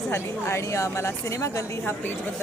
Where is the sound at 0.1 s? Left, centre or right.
Left.